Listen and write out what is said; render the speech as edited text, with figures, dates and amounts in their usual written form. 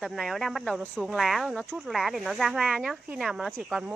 Tầm này nó đang bắt đầu nó xuống lá rồi, nó chút lá để nó ra hoa nhá. Khi nào mà nó chỉ còn